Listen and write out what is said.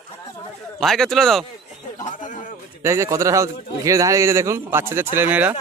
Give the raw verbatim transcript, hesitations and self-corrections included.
ভাইকে তুলে দাও। দেখ যে কতটা সব ঘিরে দাঁড়িয়ে গেছে দেখুন বাচ্চাদের ছেলে মেয়েরা।